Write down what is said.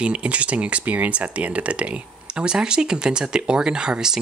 Be an interesting experience at the end of the day. I was actually convinced that the organ harvesting